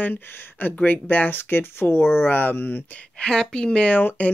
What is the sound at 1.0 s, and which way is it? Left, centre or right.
Speech, left.